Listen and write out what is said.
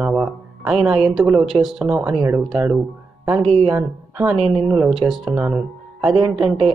అయినా ఎందుకు లవ్ చేస్తున్నావు అని అడుగుతాడు. దానికి యుయాన్, హా నేను నిన్ను లవ్ చేస్తున్నాను, అదేంటంటే.